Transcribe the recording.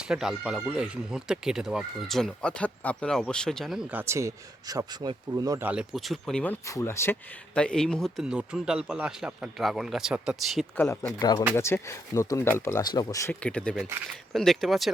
ডালপালাগুলো এই মুহূর্তে কেটে দেওয়া প্রয়োজন। অর্থাৎ আপনারা অবশ্যই জানেন গাছে সবসময় পুরনো ডালে প্রচুর পরিমাণ ফুল আসে, তাই এই মুহূর্তে নতুন ডালপালা আসলে আপনার ড্রাগন গাছে, অর্থাৎ শীতকালে আপনার ড্রাগন গাছে নতুন ডালপালা আসলে অবশ্যই কেটে দেবেন। দেখতে পাচ্ছেন।